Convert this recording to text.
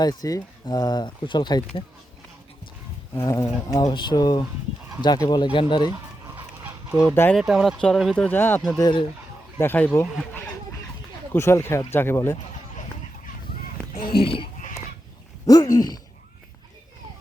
আইছি কুশল খাইতে, অবশ্য যাকে বলে গ্যান্ডারি। তো ডাইরেক্ট আমরা চড়ার ভিতরে যা আপনাদের দেখাইবো কুশল খ্যাত যাকে বলে।